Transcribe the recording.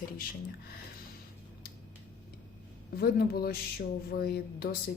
Рішення. Видно було, що ви досить.